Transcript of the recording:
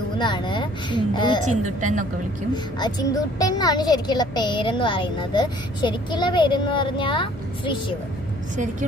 എന്നാണ്. ചിന്തുട്ടൻ എന്നൊക്കെ വിളിക്കും. ചിന്തുട്ടൻ എന്നാണ് ശരിക്കുള്ള പേരെന്ന് പറയുന്നത്. ശരിക്കുള്ള പേരെന്ന് പറഞ്ഞാൽ ശ്രീശിവ്. ശരിക്കും.